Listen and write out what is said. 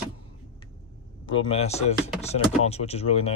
Real massive center console, which is really nice.